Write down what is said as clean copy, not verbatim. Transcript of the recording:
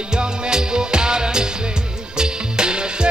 Young men go out and slay.